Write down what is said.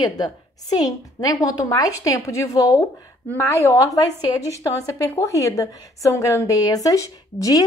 Sim, né? Quanto mais tempo de voo, maior vai ser a distância percorrida. São grandezas